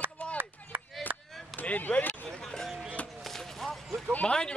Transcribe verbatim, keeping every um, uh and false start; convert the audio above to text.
Ready? Behind you.